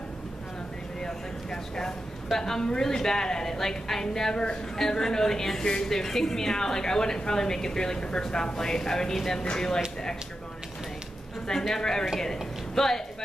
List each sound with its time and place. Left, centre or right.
1.0 s a sound: centre
2.3 s a woman's voice: centre
11.4 s a woman's voice: centre